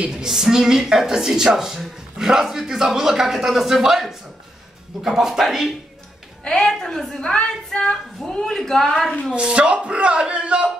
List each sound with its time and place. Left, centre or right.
0.1 s a man's voice: centre
6.4 s speech: centre
9.3 s speech: centre